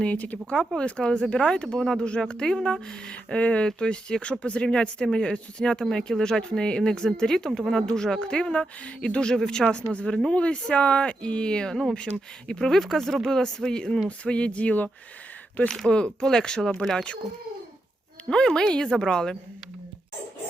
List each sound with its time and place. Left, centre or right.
0.0 s speech: left
9.2 s speech: centre; by 14.8 s left
15.9 s speech: centre
16.2 s speech: centre
18.3 s speech: centre